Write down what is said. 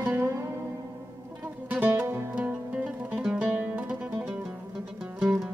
(no speech)